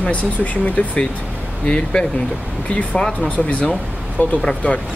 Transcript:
Mas sem surtir muito efeito. E aí ele pergunta: o que de fato, na sua visão, faltou para a vitória?